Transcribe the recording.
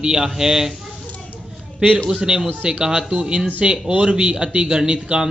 दिया है। फिर उसने मुझसे कहा, तू इनसे और भी अति घृणित काम।